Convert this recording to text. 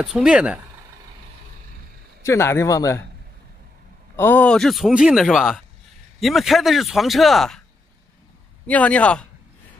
充电的，这哪地方的？哦，这重庆的是吧？你们开的是床车啊？你好，你好。